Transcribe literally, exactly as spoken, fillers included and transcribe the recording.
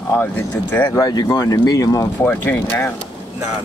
Oh, that's why you're going to meet him on fourteenth now? Nah.